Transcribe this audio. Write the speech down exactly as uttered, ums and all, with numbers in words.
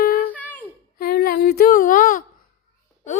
ให้หลังอยู่ทู่เหรอ.